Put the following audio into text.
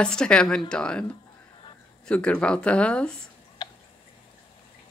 I haven't done. Feel good about this.